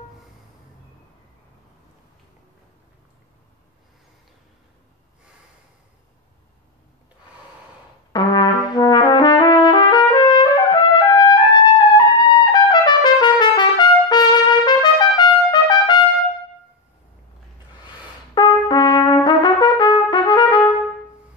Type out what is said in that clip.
(no speech)